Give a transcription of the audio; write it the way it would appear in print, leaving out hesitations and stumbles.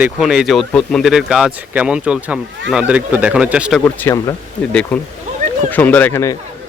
দেখুন এই যে অদ্ভুত মন্দিরের কাজ কেমন চলছে আপনাদের একটু দেখানোর চেষ্টা করছি আমরা। দেখুন খুব সুন্দর এখানে।